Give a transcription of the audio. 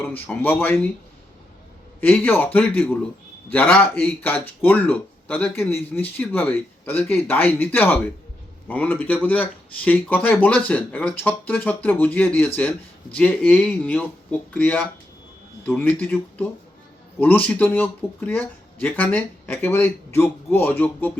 সম্ভব হয়নি। এই যে অথরিটিগুলো যারা এই কাজ করলো, তাদেরকে নিশ্চিতভাবেই তাদেরকে এই দায় নিতে হবে। মহামান্য বিচারপতিরা সেই কথাই বলেছেন, একেবারে ছত্রে ছত্রে বুঝিয়ে দিয়েছেন যে এই নিয়োগ প্রক্রিয়া দুর্নীতিযুক্ত, কলুষিত নিয়োগ প্রক্রিয়া, যেখানে একেবারে যোগ্য অযোগ্য।